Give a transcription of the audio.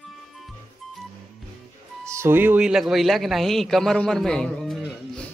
सुई उई लगवैला के नहीं कमर उमर में?